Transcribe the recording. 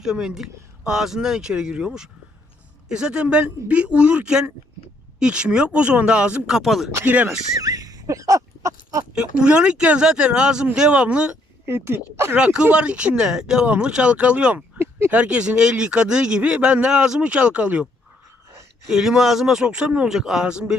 Mendil ağzından içeri giriyormuş. E zaten ben bir uyurken içmiyorum. O zaman da ağzım kapalı. Giremez. Uyanıkken zaten ağzım devamlı Etil. Rakı var içinde. Devamlı çalkalıyorum. Herkesin el yıkadığı gibi ben de ağzımı çalkalıyorum. Elimi ağzıma soksam ne olacak? Ağzım benim.